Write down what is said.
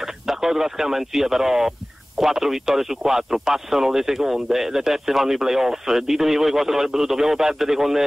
D'accordo la scaramanzia, però 4 vittorie su 4, passano le seconde, le terze fanno i playoff. Ditemi voi cosa dovrebbero, dobbiamo perdere con